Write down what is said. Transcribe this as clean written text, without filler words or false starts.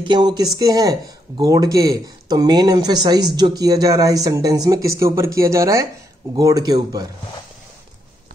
वो किसके हैं? गॉड के। तो मेन एम्फेसाइज जो किया जा रहा है इस सेंटेंस में किसके ऊपर किया जा रहा है? गॉड के ऊपर।